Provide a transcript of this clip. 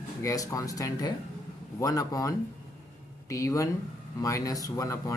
Gas constant है 1 upon T1 minus 1 upon।